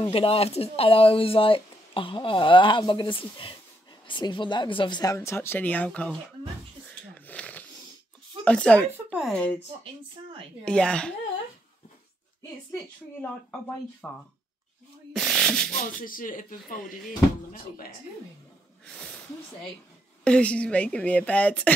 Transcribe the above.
And I have to, and I was like, oh, how am I going to sleep on that? Because obviously I haven't touched any alcohol. I don't. Sofa bed. What, inside? Yeah. Yeah. It's literally like a wafer. Well, so should it have been folded in on the metal bed? What are you doing? We'll see. She's making me a bed.